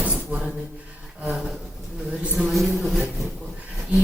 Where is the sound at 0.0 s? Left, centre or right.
Right.